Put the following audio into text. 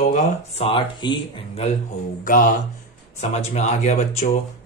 होगा? 60 ही एंगल होगा। समझ में आ गया बच्चों?